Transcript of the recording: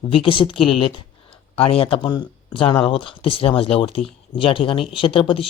विकसित केलेले आहेत. आणि आता आपण जाणार आहोत तिसऱ्या मजल्यावरती, ज्या ठिकाणी छत्रपती.